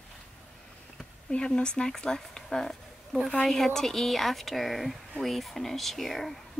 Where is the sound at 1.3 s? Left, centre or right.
Left.